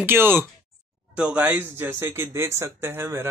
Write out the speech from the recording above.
Thank you. तो guys जैसे कि देख सकते हैं मेरा।